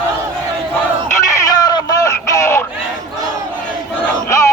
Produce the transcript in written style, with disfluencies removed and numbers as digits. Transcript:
দুনিয়ার মজদুর।